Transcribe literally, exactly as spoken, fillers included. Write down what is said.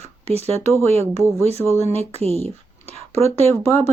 після того, як був визволений Київ. Проте в Бабинові